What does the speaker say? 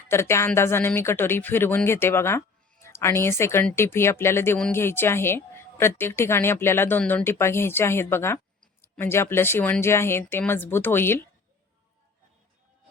तर त्या अंदाजाने मी कटोरी फिरवून घेते बघा. आणि सेकंड टिप ही आपल्याला देऊन घ्यायची आहे. प्रत्येक ठिकाणी आपल्याला दोन दोन टिपा घ्यायच्या आहेत बघा, म्हणजे आपलं शिवण जे आहे ते मजबूत होईल.